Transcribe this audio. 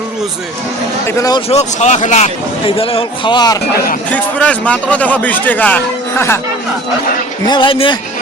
শুরু হচ্ছে। এইফালে হ'ল চব চাৱা খেলা, এইফালে হ'ল খাৱাৰ। ফিক্স প্ৰাইচ মাত্ৰ দেখো 20 টাকা। নে ভাই নে।